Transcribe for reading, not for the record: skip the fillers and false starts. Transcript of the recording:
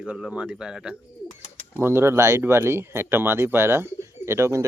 করলো মাদি পায়রাটা। বন্ধুরা, লাইট বালি একটা মাদি পায়রা, এটাও কিন্তু।